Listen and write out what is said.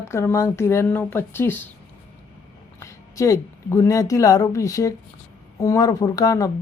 क्रमांक 9325 चे गुन्ह्यातील आरोपी शेख उमर फुरकान.